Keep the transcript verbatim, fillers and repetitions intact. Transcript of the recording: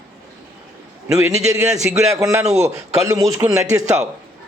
నువ్వు ఎన్ని జరిగినా సిగ్గు లేకుండా నువ్వు కళ్ళు మూసుకుని నటిస్తావు.